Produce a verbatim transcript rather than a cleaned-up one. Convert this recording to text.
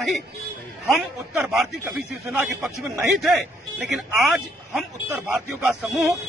नहीं, हम उत्तर भारतीय कभी शिवसेना के पक्ष में नहीं थे, लेकिन आज हम उत्तर भारतीयों का समूह।